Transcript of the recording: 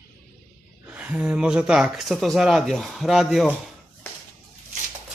Może tak, co to za radio? Radio.